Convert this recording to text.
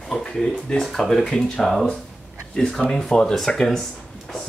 Okay, this Cavalier King Charles is coming for the second.